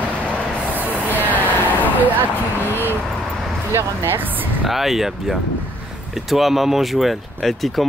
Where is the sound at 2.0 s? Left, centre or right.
Right.